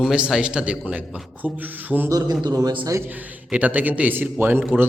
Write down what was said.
রুমের সাইজটা দেখুন একবার, খুব সুন্দর কিন্তু রুমের সাইজ। এটাতে কিন্তু এসির পয়েন্ট করে।